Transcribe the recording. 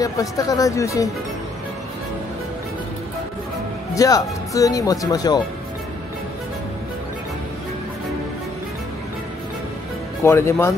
やっぱ下かな、重心。じゃあ普通に持ちましょう。これで真ん